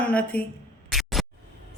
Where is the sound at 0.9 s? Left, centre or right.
Centre.